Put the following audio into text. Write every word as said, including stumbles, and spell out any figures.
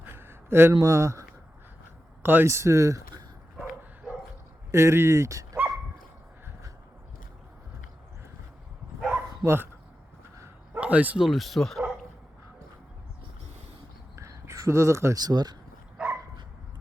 Elma, kayısı, erik. Bak. Kayısı dolu üstü bak. Şurada da kayısı var.